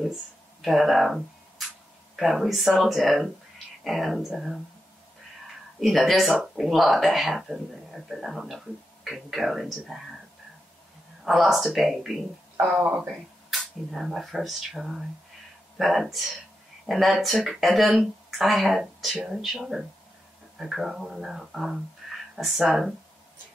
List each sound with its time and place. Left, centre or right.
0.0 s speech: centre
5.8 s speech: centre
11.2 s speech: centre
12.6 s speech: centre
13.0 s speech: centre